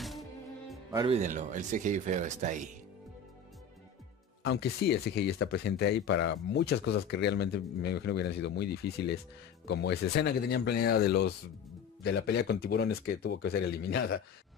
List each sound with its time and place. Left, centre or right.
0.9 s speech: centre
4.5 s speech: left